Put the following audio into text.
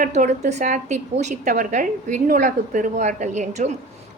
தொடுத்து சாத்தி பூசித்தவர்கள் விண்ணுலகு பெறுவார்கள் என்றும்.